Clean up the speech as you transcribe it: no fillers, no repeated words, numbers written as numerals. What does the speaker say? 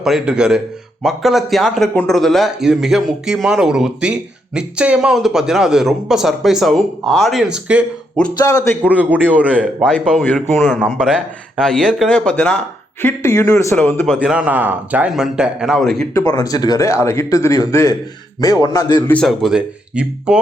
பண்ணிட்டு இருக்காரு. மக்களை தியேட்டருக்கு கொண்டுறதுல இது மிக முக்கியமான ஒரு உத்தி. நிச்சயமாக வந்து பார்த்தீங்கன்னா அது ரொம்ப சர்ப்ரைஸாகவும் ஆடியன்ஸ்க்கு உற்சாகத்தை கொடுக்கக்கூடிய ஒரு வாய்ப்பாகவும் இருக்கும்னு நான் நம்புகிறேன். ஏற்கனவே பார்த்தீங்கன்னா ஹிட் யூனிவர்ஸில் வந்து பார்த்தீங்கன்னா நான் ஜாயின் பண்ணிட்டேன். ஏன்னா அவர் ஹிட்டு படம் நடிச்சிட்டு இருக்காரு. அதில் ஹிட்டு 3 வந்து மே 1ஆம் தேதி ரிலீஸ் ஆக போகுது. இப்போ.